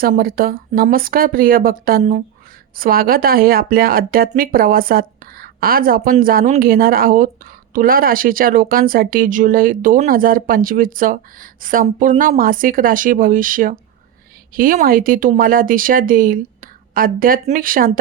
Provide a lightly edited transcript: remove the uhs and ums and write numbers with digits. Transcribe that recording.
समर्थ. नमस्कार प्रिय भक्तांनो, स्वागत आहे आपल्या आध्यात्मिक प्रवासात. आज आपण जाणून घेणार आहोत तुला राशीच्या लोकांसाठी जुलै 2025चं संपूर्ण मासिक राशी भविष्य. ही माहिती तुम्हाला दिशा देईल, आध्यात्मिक शांतता.